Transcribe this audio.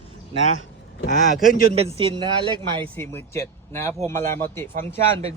นะ เครื่องยนต์เบนซินนะฮะเลขไมล์47,000นะพวงมาลัย multifunction เป็น